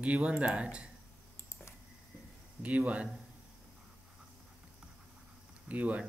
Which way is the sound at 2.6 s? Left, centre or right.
Right.